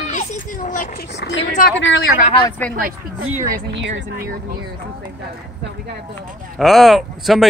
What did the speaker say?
This is an electric scooter. They were talking earlier about how it's been like years and years and years and years since they've done it. So we gotta build it back. Oh, somebody.